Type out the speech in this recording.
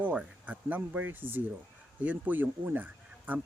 4 at number 0. Ayun po yung una. Ang